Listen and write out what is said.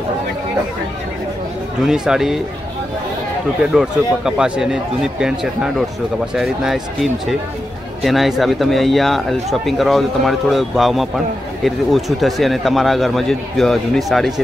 જૂની સાડી રૂપિયા 150 કપાશે અને જૂની પેન્ટ શર્ટના 150 કપાશે. આ રીતના સ્કીમ છે. તેના હિસાબે તમે અહીંયા શોપિંગ કરવા આવો તો તમારે થોડો ભાવમાં પણ એ રીતે ઓછું થશે અને તમારા ઘરમાં જે જૂની સાડી છે.